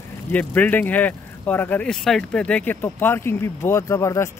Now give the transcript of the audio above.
ये बिल्डिंग है। और अगर इस साइड पे देखें तो पार्किंग भी बहुत ज़बरदस्त।